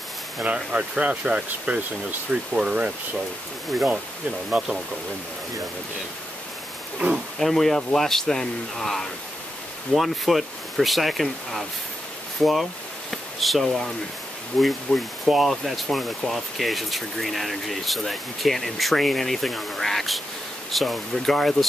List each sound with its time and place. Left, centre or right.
0.4 s speech: centre
4.5 s speech: centre
7.3 s speech: centre